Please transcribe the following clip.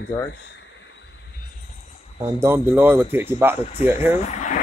George. And down below, it will take you back to Tate Hill.